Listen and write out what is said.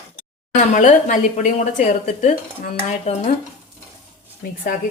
നമ്മൾ മല്ലിപ്പൊടിയും കൂടെ ചേർത്തിട്ട് നന്നായിട്ടൊന്ന് മിക്സാക്കി.